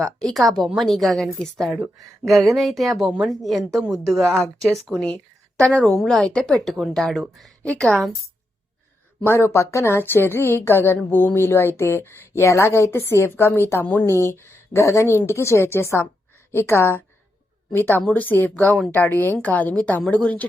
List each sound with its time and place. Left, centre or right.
0.0 s a woman's voice: centre
7.6 s a woman's voice: centre
9.2 s a woman's voice: left; by 20.5 s centre